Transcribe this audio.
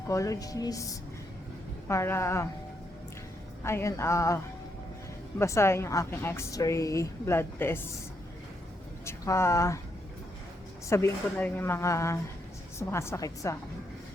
Oncologist para ayun, basahin yung aking x-ray, blood test. Tsaka sabihin ko na rin yung mga sumasakit sa akin.